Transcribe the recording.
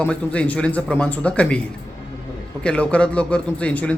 म्हणजे तुमचं इन्शुलिनचं प्रमाणसुद्धा कमी येईल. ओके, लवकरात लवकर तुमचं इन्शुलिन.